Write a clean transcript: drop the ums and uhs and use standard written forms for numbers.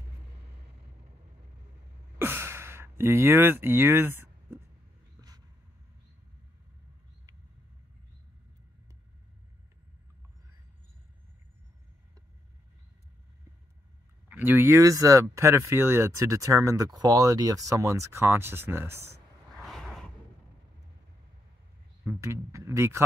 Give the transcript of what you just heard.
You use pedophilia to determine the quality of someone's consciousness. Because